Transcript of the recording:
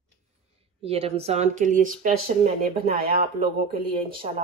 ये रमज़ान के लिए स्पेशल मैंने बनाया आप लोगों के लिए, इंशाल्लाह।